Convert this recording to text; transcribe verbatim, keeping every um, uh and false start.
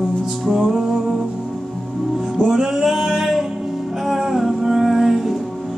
Grow. What a life I've.